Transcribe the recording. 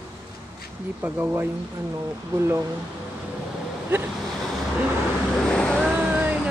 Di pagawa yung ano, gulong. Ay,